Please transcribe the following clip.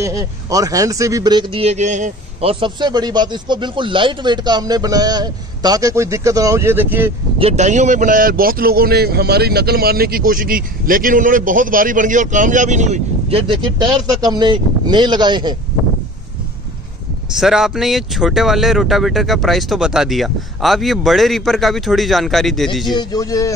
हैं और हैंड से भी ब्रेक दिए गए हैं। और सबसे बड़ी बात, इसको बिल्कुल लाइट वेट का हमने बनाया है ताकि कोई दिक्कत ना हो। ये देखिए, ये डाइयों में बनाया है। बहुत लोगों ने हमारी नकल मारने की कोशिश की, लेकिन उन्होंने बहुत भारी बन गई और कामयाबी नहीं हुई। ये देखिए, टायर तक हमने नहीं लगाए हैं। सर, आपने ये छोटे वाले रोटावेटर का प्राइस तो बता दिया, आप ये बड़े रीपर का भी थोड़ी जानकारी दे दीजिए। जो ये